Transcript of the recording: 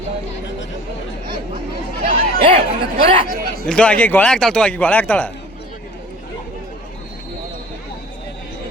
ಇಲ್ತು ಆಕಿ ಗೊಳೆ ಆಗ್ತಾಳ, ತೋ ಆಕಿ ಗೊಳೆ ಆಗ್ತಾಳ.